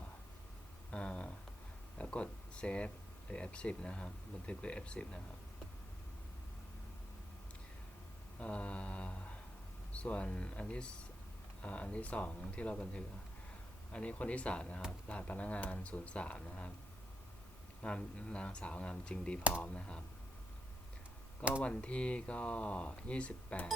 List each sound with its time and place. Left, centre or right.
0.9 s a sound: centre
2.0 s speech: centre
8.4 s speech: centre
17.8 s speech: centre
21.6 s speech: centre